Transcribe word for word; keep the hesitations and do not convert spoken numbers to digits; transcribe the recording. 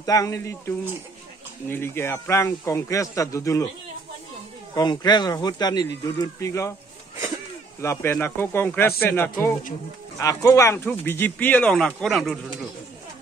Tang nili tum nili ke aprang Congress ta dudulo. Congress huta nili dudun piglo. La pen ako Congress pen ako ako wang thu B J P along na ko nang dudun.